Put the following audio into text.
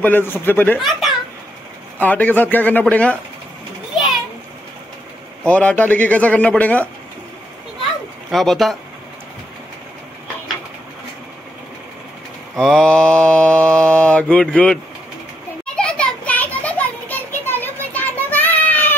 पहले सबसे पहले आटे के साथ क्या करना पड़ेगा? और आटा लेके कैसा करना पड़ेगा? हाँ बता। Good good.